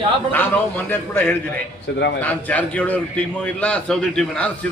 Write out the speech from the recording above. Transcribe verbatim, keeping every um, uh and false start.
ನಾನು ಮೊನ್ನೆ ಕೂಡ ಹೇಳಿದ್ದೀನಿ, ನಾನು ಜಾರಕಿಹೊಳಿ ಅವ್ರ ಟೀಮು ಇಲ್ಲ, ಸೌದಿ ಟೀಮು ನಾನು.